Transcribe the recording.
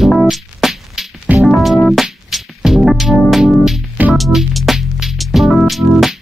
(no speech)